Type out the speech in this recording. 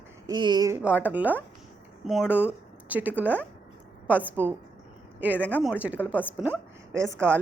ఈ వాటర్లో 3 చిటికల పసుపు, ఈ విధంగా 3 చిటికల పసుపును వేసుకోవాలి.